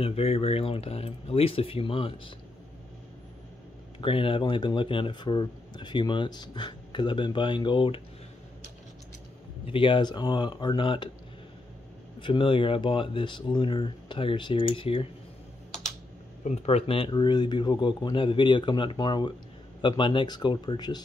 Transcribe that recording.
In a very, very long time. At least a few months. Granted, I've only been looking at it for a few months because I've been buying gold. If you guys are not familiar, I bought this Lunar Tiger series here from the Perth Mint. Really beautiful gold coin. I have a video coming out tomorrow of my next gold purchase.